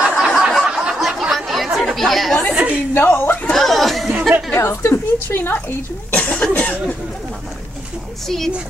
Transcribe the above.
Like you want the answer to be yes. I want it to be no. Oh. It was Dimitri, not Adrian. She.